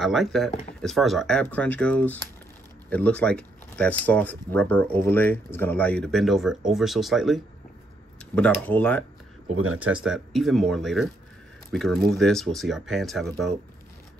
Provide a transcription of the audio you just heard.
I like that. As far as our ab crunch goes, it looks like that soft rubber overlay is going to allow you to bend over so slightly, but not a whole lot. But we're going to test that even more later. We can remove this. We'll see our pants have a belt.